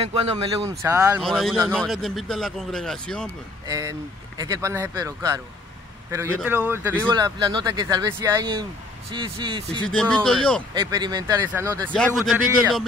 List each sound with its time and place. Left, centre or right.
0.0 s speech: centre
0.9 s speech: centre
1.2 s a man's voice: centre
3.6 s speech: centre
9.9 s a man's voice: centre
10.7 s speech: centre
11.9 s a man's voice: centre